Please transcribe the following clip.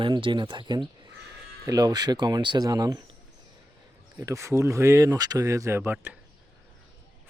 জেনে থাকেন তাহলে অবশ্যই কমেন্টসে জানান। এটা ফুল হয়ে নষ্ট হয়ে যায়, বাট।